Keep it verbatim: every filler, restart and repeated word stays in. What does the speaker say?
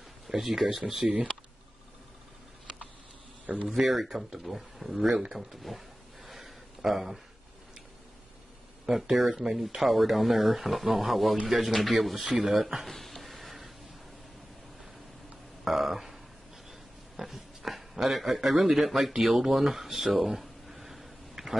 As you guys can see, they're very comfortable, really comfortable. Uh, but there is my new tower down there. I don't know how well you guys are gonna be able to see that. Uh, I, I really didn't like the old one, so I